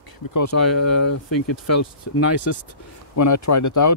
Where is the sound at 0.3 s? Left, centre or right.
Left.